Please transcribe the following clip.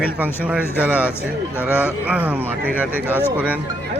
Field functionaries যারা আছে, যারা মাঠে ঘাটে কাজ করেন।